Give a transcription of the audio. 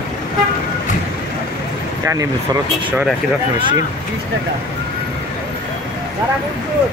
يعني بنتفرج على الشوارع كده وإحنا ماشيين.